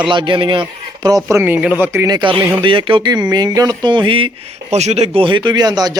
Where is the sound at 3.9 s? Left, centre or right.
Right.